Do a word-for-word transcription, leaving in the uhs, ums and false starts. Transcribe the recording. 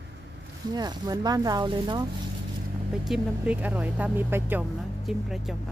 เนี่ยเหมือนบ้านเราเลยเนาะ ไปจิ้มน้ำพริกอร่อยถ้ามีปลาจ่อมนะจิ้มปลาจ่อม